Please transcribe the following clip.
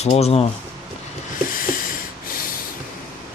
Сложного.